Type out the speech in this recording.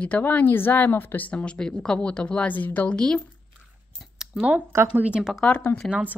Кредитований, займов, то есть это может быть у кого-то влазить в долги. Но, как мы видим по картам, финансовая